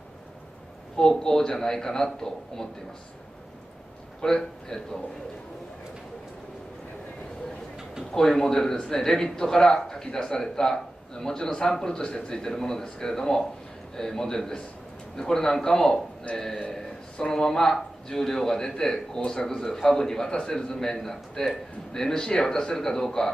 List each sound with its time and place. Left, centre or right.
0.9 s a man's voice: centre
4.2 s a man's voice: centre
8.1 s a man's voice: centre
16.3 s a man's voice: left
16.7 s a man's voice: centre